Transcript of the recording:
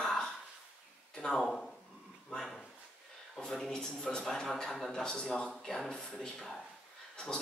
Genau, Meinung. Und wenn die nichts Sinnvolles beitragen kann, dann darfst du sie auch gerne für dich behalten. Das muss